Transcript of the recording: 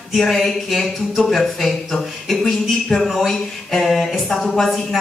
Direi che è tutto perfetto e quindi per noi è stato quasi